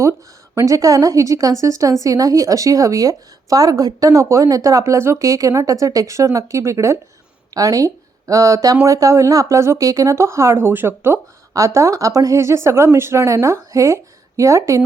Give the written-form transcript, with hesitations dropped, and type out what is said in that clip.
दूध म्हणजे काय ना, ही जी कन्सिस्टन्सी ना ही अशी हवी आहे, फार घट्ट नको आहे, नाहीतर आपला जो केक आहे ना त्याचं टेक्स्चर नक्की बिघडेल आणि त्यामुळे काय होईल ना, आपला जो केक आहे ना तो हार्ड होऊ शकतो. आता आपण हे जे सगळं मिश्रण आहे ना हे या टिन.